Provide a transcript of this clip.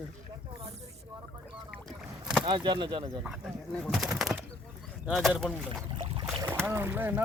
ஆ சரிண்ணே சரிண்ணே சரிண்ணே. ஆ சரி, பண்ண. என்ன?